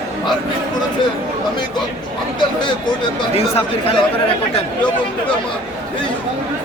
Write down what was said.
মারপিট করেছে। আমি অজ্ঞান হয়ে কোর্টের দিন সাব্বির কানেক্ট করে রেকর্ড দেন। প্রিয় বন্ধুরা আমার, এই।